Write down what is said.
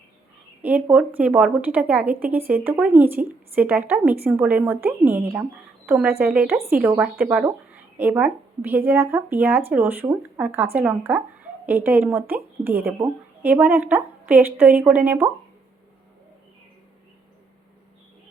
এরপর যে বরবটিটাকে আগের থেকে সেদ্ধ করে নিয়েছি সেটা একটা মিক্সিং বোলের মধ্যে নিয়ে নিলাম। তোমরা চাইলে এটা শিলেও বাটতে পারো। এবার ভেজে রাখা পেঁয়াজ, রসুন আর কাঁচা লঙ্কা এটা এর মধ্যে দিয়ে দেবো। এবার একটা পেস্ট তৈরি করে নেব।